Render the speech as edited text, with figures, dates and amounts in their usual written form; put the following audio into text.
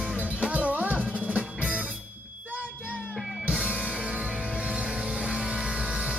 ハロー。